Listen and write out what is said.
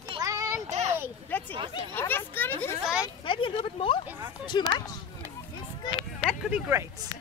One big. Let's see. Is this good? Is this good? Maybe a little bit more? Too much? Is this good? That could be great.